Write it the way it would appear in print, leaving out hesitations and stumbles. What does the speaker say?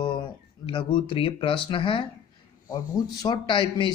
लघु उत्तरीय प्रश्न है और बहुत शॉर्ट टाइप में।